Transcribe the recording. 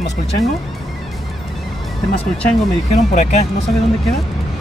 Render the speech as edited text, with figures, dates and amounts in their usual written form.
Temascolchango? Temascolchango, me dijeron por acá. ¿No sabe dónde queda?